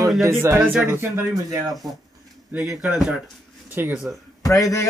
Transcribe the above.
मिल जाती है। Colour chart इसके अंदर भी मिल जाएगा आपको। देखिए कलर चार्ट। ठीक है सर। प्राइस रहेगा।